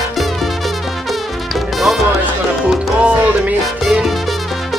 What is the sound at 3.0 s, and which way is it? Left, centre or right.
Music, right.